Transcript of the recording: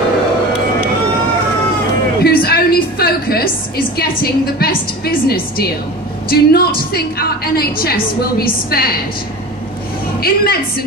Whose only focus is getting the best business deal. Do not think our NHS will be spared. In medicine,